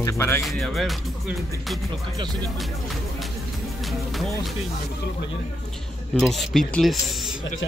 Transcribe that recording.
Para alguien y a ver, ¿tú qué calzones? No, es que me gustó la playera. Los Beatles.